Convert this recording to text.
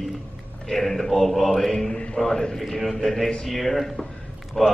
Getting the ball rolling probably at the beginning of the next year. But